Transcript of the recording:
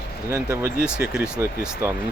Гляньте водійське крісло, який стан.